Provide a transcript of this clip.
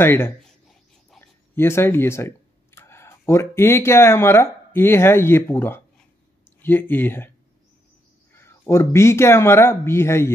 Side है, ये side, ये साइड। और ए क्या है हमारा, ए है ये पूरा, ये ए है। और बी क्या है हमारा, बी है ये।